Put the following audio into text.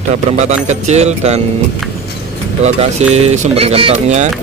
Ada perempatan kecil dan lokasi sumber gentongnya.